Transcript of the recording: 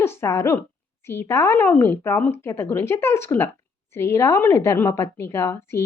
పిలుస్తారు. సీతానవమి ప్రాముఖ్యత గురించి తెలుసుకుందాం. శ్రీరాముని ధర్మపత్నిగా.